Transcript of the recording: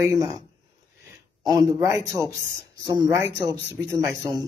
On the write-ups, some write-ups written by some.